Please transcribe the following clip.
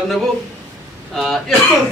गर्नुभयो। यस्तो।